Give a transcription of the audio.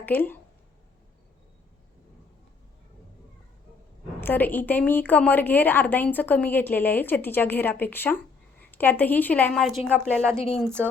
लागेल. तर इथे मी कमर घेर अर्धा इंच कमी घेतलेले आहे छातीच्या घेरापेक्षा. त्यातही शिलाई मार्जिन आपल्याला 1.5 इंच.